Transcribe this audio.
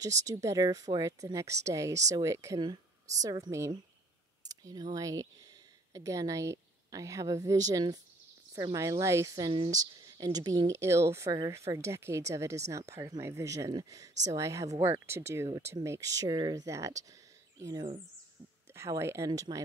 just do better for it the next day so it can serve me. You know, I have a vision for my life, and being ill for decades of it is not part of my vision. So I have work to do to make sure that, you know, how I end my